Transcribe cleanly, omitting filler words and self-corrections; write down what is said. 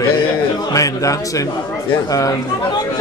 Men dancing. Yeah.